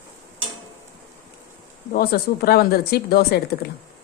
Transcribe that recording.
தோசை சூப்பராக வந்துருச்சு. இப்போ தோசை எடுத்துக்கலாம்.